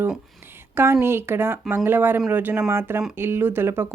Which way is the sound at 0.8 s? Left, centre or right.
Right.